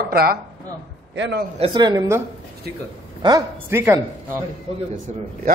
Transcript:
ಡಾಕ್ಟ್ರಾ? ಏನು ಹೆಸರು ನಿಮ್ದು? ಸ್ಟಿಕ್ಕರ್. ಹಾ, ಸ್ಟೀಕನ್. ಹೆಸರು.